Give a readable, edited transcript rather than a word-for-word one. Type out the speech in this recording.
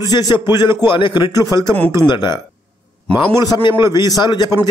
చేసే పూజలకు అనేక రెట్లు ఫలితం ఉంటుందట. మామూలు సమయంలో 1000 సార్లు జపం.